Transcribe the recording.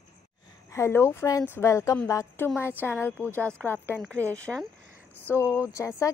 Hello friends, welcome back to my channel Pooja's craft and creation. So जैसा